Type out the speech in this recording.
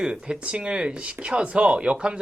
대칭을 시켜서 역함수.